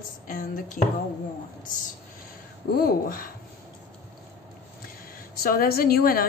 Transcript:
And the King of Wands. Ooh. So there's a new energy.